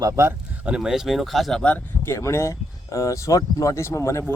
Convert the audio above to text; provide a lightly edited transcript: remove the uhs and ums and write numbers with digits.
આભાર અને મહેશભાઈનો ખાસ આભાર કે એમણે શોર્ટ નોટિસમાં મને.